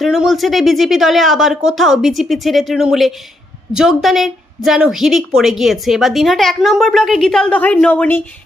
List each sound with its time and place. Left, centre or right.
0.0 s a woman's voice: centre